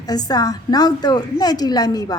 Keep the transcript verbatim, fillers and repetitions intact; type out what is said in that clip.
အစားနောက်သို့လှည့်ကြည့်လိုက်မိပါ။